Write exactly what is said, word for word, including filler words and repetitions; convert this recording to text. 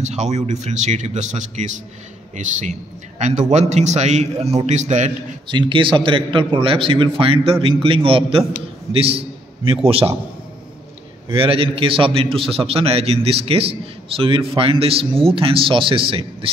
How you differentiate if the such case is seen. And the one things I noticed that, so in case of the rectal prolapse, you will find the wrinkling of the this mucosa, whereas in case of the intussusception, as in this case, so you will find the smooth and sausage shape. This